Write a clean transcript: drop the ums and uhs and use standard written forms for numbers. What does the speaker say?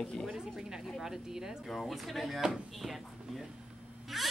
What is he bringing out? He brought Adidas. Go. What's his name, Adam? Ian. Ian?